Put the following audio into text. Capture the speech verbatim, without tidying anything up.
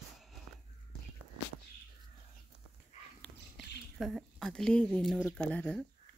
இப்போ அதுலேயே இது இன்னொரு கலரு.